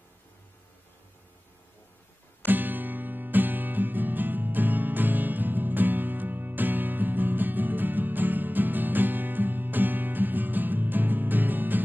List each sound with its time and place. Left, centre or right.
2.4 s music: right